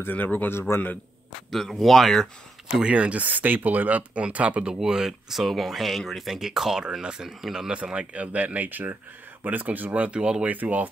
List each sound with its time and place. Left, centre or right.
0.0 s speech: left
0.5 s a man's voice: left
1.5 s speech: centre
2.9 s speech: right
4.7 s speech: centre; by 10.9 s right